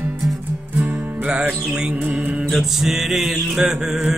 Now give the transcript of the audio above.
Black-winged obsidian bird.